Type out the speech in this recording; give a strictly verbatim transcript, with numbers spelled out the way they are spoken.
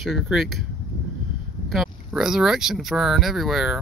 Sugar Creek. Resurrection fern everywhere.